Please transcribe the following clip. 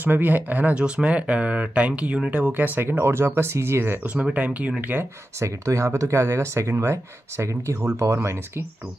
उसमें भी है ना, जो उसमें टाइम की यूनिट है वो क्या है, सेकंड, और जो आपका CGS है उसमें भी टाइम की यूनिट क्या है, सेकंड। तो यहाँ पे तो क्या आ जाएगा, second by second की whole power minus की 2।